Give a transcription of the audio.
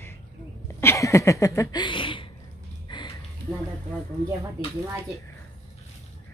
Nada kuv ntsia pog tim tsis muaj tsi.